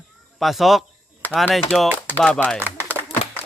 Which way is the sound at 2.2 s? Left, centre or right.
Centre.